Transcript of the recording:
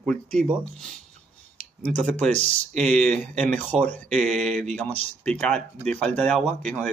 Cultivo. Entonces, pues es mejor, digamos, pecar de falta de agua que no de